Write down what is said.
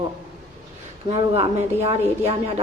ခင်ဗျားတို့က အမှန်တရားတွေ တရားမျှတ